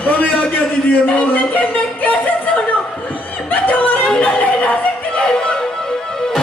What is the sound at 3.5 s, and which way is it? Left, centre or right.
Yodeling, left.